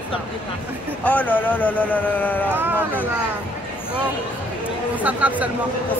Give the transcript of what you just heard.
Oh là là là là là là là là. Oh là là. Bon, on s'attrape seulement.